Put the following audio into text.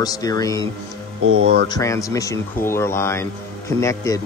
Steering or transmission cooler line connected.